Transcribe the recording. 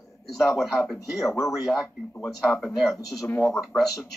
Is not what happened here. We're reacting to what's happened there. This is a more repressive.